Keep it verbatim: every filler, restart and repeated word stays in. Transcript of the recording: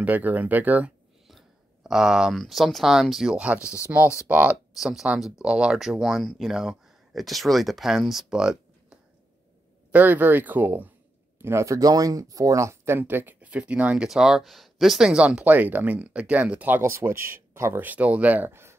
Bigger and bigger. Um, sometimes you'll have just a small spot, sometimes a larger one, you know, it just really depends, but very, very cool. You know, if you're going for an authentic fifty-nine guitar, this thing's unplayed. I mean, again, the toggle switch cover is still there.